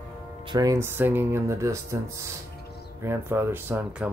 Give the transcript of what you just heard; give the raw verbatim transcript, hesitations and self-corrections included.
Trains singing in the distance. Grandfather's sun coming.